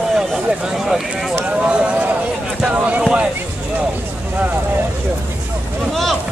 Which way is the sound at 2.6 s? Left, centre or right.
Centre.